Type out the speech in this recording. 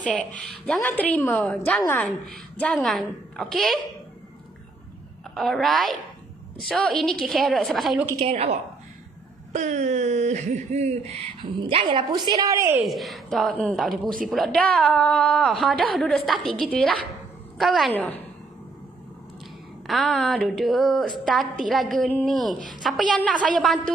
Jangan terima. Jangan. Jangan. Okay? Alright. So, ini carrot. Sebab saya lukis carrot apa? Janganlah pusing Haris. Tak boleh pusing pula dah. Ha, dah duduk statik gitu je lah. Kau kan? Ah, duduk statik lagu ni. Siapa yang nak saya bantu?